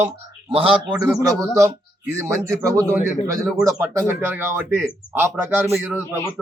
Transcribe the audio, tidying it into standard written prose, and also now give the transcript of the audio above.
మహాకూటమి ప్రభుత్వం, ఇది మంచి ప్రభుత్వం అని చెప్పి ప్రజలు కూడా పట్టం కట్టారు కాబట్టి ఆ ప్రకారమే ఈ రోజు ప్రభుత్వం.